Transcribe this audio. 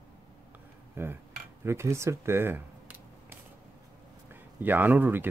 예, 이렇게 했을 때 이게 안으로 이렇게.